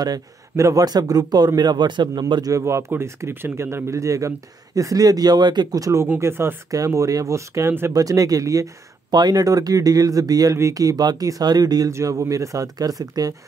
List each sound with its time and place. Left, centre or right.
0.0 s speech: right
2.6 s speech: right
5.8 s speech: right
6.1 s speech: right
7.9 s speech: right
9.1 s speech: right
11.9 s speech: right